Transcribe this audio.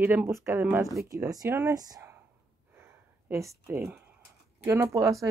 Ir en busca de más liquidaciones. Yo no puedo hacer.